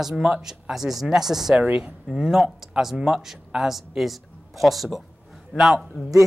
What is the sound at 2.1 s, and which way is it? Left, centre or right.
Speech, centre.